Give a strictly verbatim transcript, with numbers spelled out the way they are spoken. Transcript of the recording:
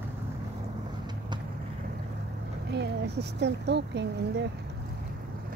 Yeah, she's still talking in there.